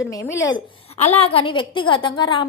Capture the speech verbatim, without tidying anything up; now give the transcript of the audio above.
ఏమీ లేదు. అలాగని వ్యక్తిగతంగా రామ్.